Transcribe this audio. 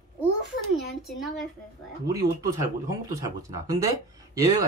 옷은요? 지나갈 수 있어요? 우리 옷도 잘 못, 헝겊도 잘 못 지나. 근데 예외가.